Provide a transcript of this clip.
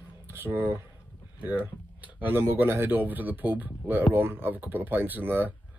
So, yeah. And then we're going to head over to the pub later on, have a couple of pints in there.